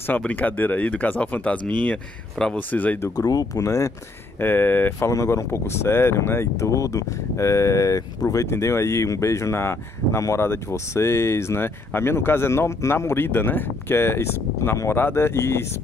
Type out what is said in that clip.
Essa é uma brincadeira aí do casal Fantasminha, pra vocês aí do grupo, né? Falando agora um pouco sério, né? E tudo. Aproveitem, deem aí um beijo na namorada de vocês, né? A minha, no caso, é namorida, né? Que é namorada e